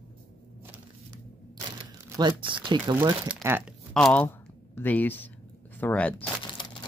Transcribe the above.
Let's take a look at all these threads.